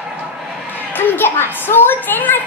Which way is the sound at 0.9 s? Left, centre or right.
Left.